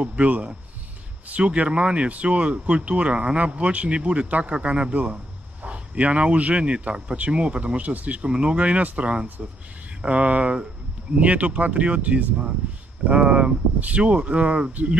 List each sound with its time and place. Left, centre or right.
0.0 s speech: right
8.3 s speech: right
14.7 s speech: right